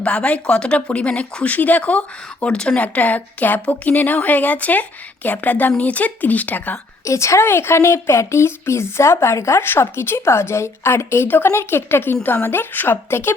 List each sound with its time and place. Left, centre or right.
0.0 s speech: left
7.0 s a woman's voice: left